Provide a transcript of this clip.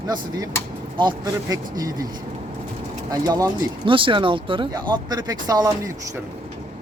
Nasıl diyeyim? Altları pek iyi değil. Yani yalan değil. Nasıl yani altları? Ya altları pek sağlam değil kuşların.